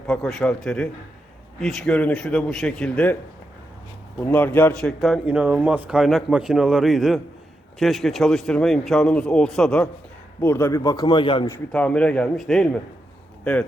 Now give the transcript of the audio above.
Pako şalteri. İç görünüşü de bu şekilde. Bunlar gerçekten inanılmaz kaynak makinalarıydı. Keşke çalıştırma imkanımız olsa da burada bir bakıma gelmiş, bir tamire gelmiş, değil mi? Evet.